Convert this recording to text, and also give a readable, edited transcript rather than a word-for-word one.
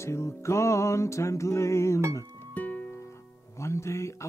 Till gaunt and lame. One day.